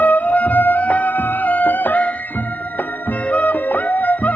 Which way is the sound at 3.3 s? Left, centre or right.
Left.